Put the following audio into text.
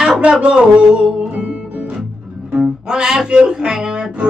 When I still came to.